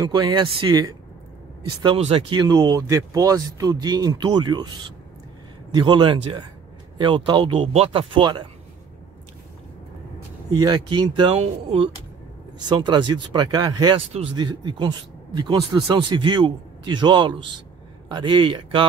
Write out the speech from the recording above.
Não conhece, estamos aqui no depósito de entulhos de Rolândia. É o tal do Bota Fora. E aqui então são trazidos para cá restos de construção civil, tijolos, areia, cal.